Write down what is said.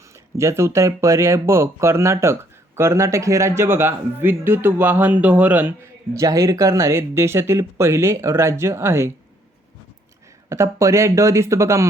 ज्याचं उत्तर आहे पर्याय ब, कर्नाटक. कर्नाटक हे राज्य बघा विद्युत वाहन धोरण जाहीर करणारे देशातील पहिले राज्य आहे. आता पर्याय ड दिसतो बघा.